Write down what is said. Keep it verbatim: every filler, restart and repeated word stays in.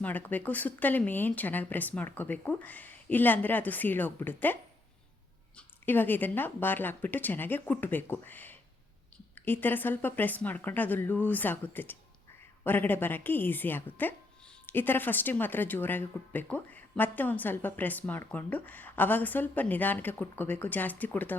ಮಾಡ್ಕೋಬೇಕು. ಸುತ್ತಲೇ ಮೇನ್ ಚೆನ್ನಾಗಿ ಪ್ರೆಸ್ ಮಾಡ್ಕೋಬೇಕು, ಇಲ್ಲಾಂದರೆ ಅದು ಸೀಳೋಗ್ಬಿಡುತ್ತೆ. ಇವಾಗ ಇದನ್ನು ಬಾರ್ಲ್ ಹಾಕ್ಬಿಟ್ಟು ಚೆನ್ನಾಗಿ ಕುಟ್ಟಬೇಕು. ಈ ಥರ ಸ್ವಲ್ಪ ಪ್ರೆಸ್ ಮಾಡಿಕೊಂಡ್ರೆ ಅದು ಲೂಸ್ ಆಗುತ್ತೆ, ಹೊರಗಡೆ ಬರೋಕ್ಕೆ ಈಸಿ ಆಗುತ್ತೆ. ಈ ಥರ ಫಸ್ಟಿಗೆ ಮಾತ್ರ ಜೋರಾಗಿ ಕುಟ್ಟಬೇಕು. ಮತ್ತೆ ಒಂದು ಸ್ವಲ್ಪ ಪ್ರೆಸ್ ಮಾಡಿಕೊಂಡು ಆವಾಗ ಸ್ವಲ್ಪ ನಿಧಾನಕ್ಕೆ ಕುಟ್ಕೋಬೇಕು. ಜಾಸ್ತಿ ಕುಡ್ತಾ.